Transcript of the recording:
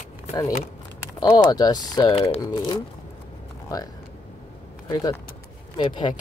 何？哦，就係上面，係佢呢個咩 pack？